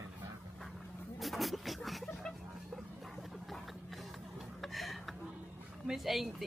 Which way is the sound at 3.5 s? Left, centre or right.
Centre.